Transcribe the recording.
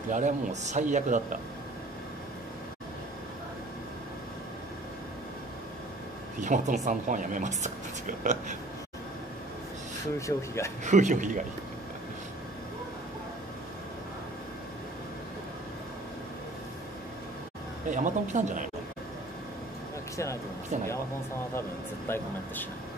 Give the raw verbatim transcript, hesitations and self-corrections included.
いや、あれはもう最悪だった。ヤマトさんのファンやめますとか。風評被害。風評被害。え、ヤマトも来たんじゃないの？来てないと思います。来てないか。ヤマトさんは多分絶対コメントしない。